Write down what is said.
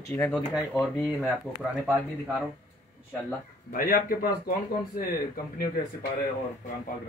चीज़ें दो दिखाई, और भी मैं आपको कुरान पाक भी दिखा रहा हूँ इंशाअल्लाह। भाई आपके पास कौन कौन से कंपनियों के सिपारे और कुरान पाक?